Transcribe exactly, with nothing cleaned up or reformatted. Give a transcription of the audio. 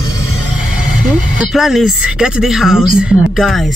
Hmm? The plan is get to the house, guys.